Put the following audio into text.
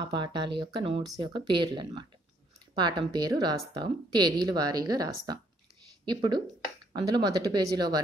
ఆ పాఠాల యొక్క నోట్స్ యొక్క పేర్లు అన్నమాట. పాఠం పేరు రాస్తాం, తేదీల వారీగా రాస్తాం. ఇప్పుడు అందులో మొదటి పేజీలో.